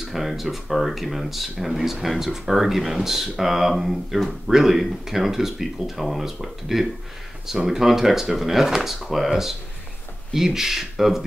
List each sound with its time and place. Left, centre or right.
0.1 s speech: centre